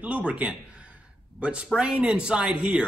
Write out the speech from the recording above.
Lubricant. But spraying inside here,